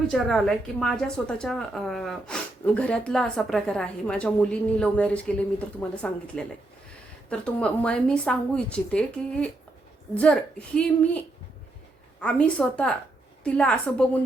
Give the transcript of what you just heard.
विचार आलाय की माझ्या स्वतःच्या घरातला असा प्रकार आहे. माझ्या मुलींनी लव्ह मॅरेज केले, मी तर तुम्हाला सांगितलेलं आहे. तर मी सांगू इच्छिते की जर ही आम्ही स्वतः तिला असं बघून.